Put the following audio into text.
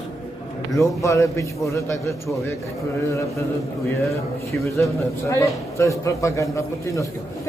Lump, ale być może także człowiek, który reprezentuje siły zewnętrzne, bo to jest propaganda putinowska.